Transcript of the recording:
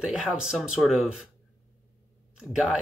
They have some sort of guy.